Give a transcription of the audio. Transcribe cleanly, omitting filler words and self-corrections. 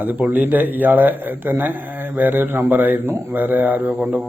അത് പുള്ളീന്റെ ഇയാളെ തന്നെ വേറെ ഒരു നമ്പറായിരുന്നു, വേറെ ആരോ കൊണ്ട്.